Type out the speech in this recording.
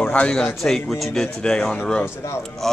How are you going to take what you did today on the road?